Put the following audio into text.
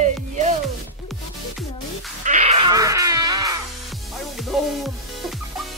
Yo. Wait, that's his nose. I don't know.